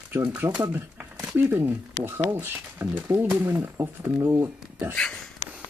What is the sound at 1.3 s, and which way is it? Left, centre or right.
Speech, right.